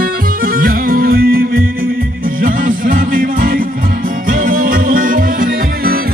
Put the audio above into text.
Jao i meni, žao sad mi majka.